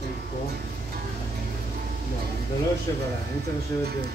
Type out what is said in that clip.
פה. לא, זה לא יושב עליי, אני צריך לשבת.